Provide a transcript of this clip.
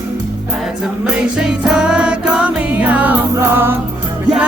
แต่ถ้าไม่ใช่เธอก็ไม่ยอมหรอก